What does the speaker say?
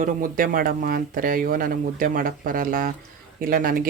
ಮುದ್ದೆ ಮಾಡಮ್ಮ ಅಂತಾರೆ. ಅಯ್ಯೋ, ನನಗೆ ಮುದ್ದೆ ಮಾಡೋಕ್ಕೆ ಬರಲ್ಲ, ಇಲ್ಲ ನನಗೆ.